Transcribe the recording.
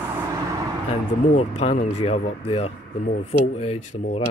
And the more panels you have up there, the more voltage, the more